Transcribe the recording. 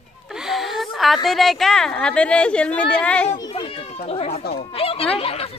Ate na ka. Ate na Silmi di ay.